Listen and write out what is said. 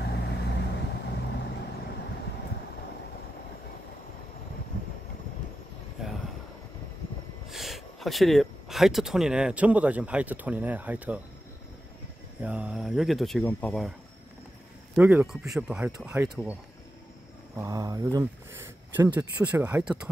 야, 확실히 화이트 톤이네. 전부 다 지금 화이트 톤이네. 화이트. 야, 여기도 지금 봐봐요. 여기도 커피숍도 화이트고. 아, 요즘 전체 추세가 화이트 톤.